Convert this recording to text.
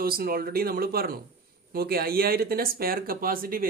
Already നമ്മൾ പറഞ്ഞു. Okay, 5000-ത്തിന്റെ spare capacity.